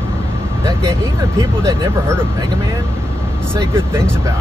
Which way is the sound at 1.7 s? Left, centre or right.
Centre.